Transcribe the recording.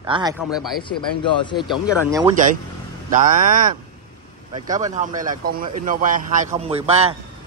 Đó, 2007 xe bản G, xe chuẩn gia đình nha quý anh chị. Đó. Và kế bên hông đây là con Innova 2013.